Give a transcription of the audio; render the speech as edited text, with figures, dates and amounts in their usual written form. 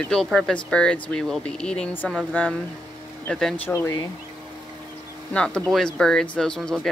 Dual purpose birds, we will be eating some of them eventually. Not the boys' birds, those ones will get